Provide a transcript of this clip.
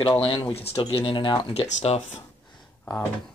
It all in, we can still get in and out and get stuff.